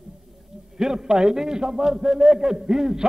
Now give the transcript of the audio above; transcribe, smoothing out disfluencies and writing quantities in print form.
फिर पहली सफर से लेके 20।